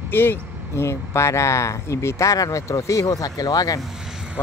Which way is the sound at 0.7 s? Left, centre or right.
Left.